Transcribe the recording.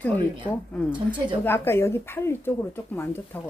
있고. 응. 전체적으로. 여기 아까 여기 팔 쪽으로 조금 안 좋다고.